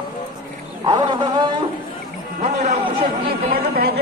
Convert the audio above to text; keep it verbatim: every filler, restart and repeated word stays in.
Aboni bagwi nini rang puisa jodi kwmajak tongkhe.